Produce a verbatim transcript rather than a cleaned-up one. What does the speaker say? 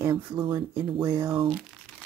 and fluent and well.